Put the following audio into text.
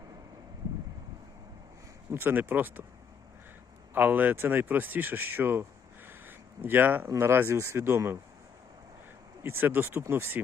Ну, це не просто. Але це найпростіше, що я наразі усвідомив. І це доступно всім.